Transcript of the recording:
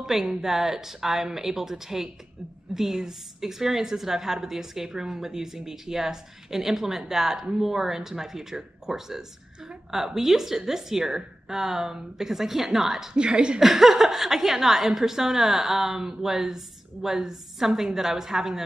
Hoping that I'm able to take these experiences that I've had with the escape room with using BTS and implement that more into my future courses. Okay. We used it this year because I can't not. Right. I can't not. And Persona was something that I was having them